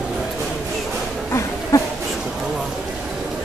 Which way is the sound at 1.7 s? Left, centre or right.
Left.